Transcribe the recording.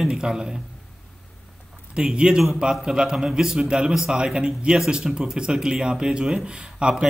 निकाला है। तो ये जो है बात कर रहा था मैं विश्वविद्यालय में सहायक यानी ये असिस्टेंट प्रोफेसर के लिए यहाँ पे जो है आपका।